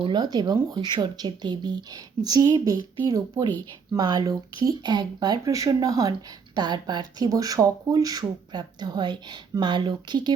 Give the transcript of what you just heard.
দৌলত এবং ঐশ্বর্যের দেবী। যে ব্যক্তির উপরে মা লক্ষ্মী একবার প্রসন্ন হন, তার পার্থিব সকল সুখ প্রাপ্ত হয়। মা লক্ষ্মীকে।